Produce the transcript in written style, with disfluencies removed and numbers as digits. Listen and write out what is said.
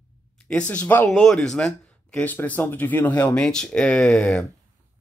Esses valores, né? Porque a expressão do divino realmente é.